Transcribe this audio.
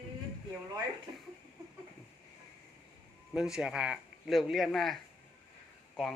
เดี๋ยวร้อย เบิ่งเสียผ้าเลิกเรียนมากอง